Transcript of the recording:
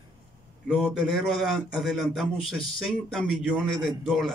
Los hoteleros adelantamos 60 millones de dólares.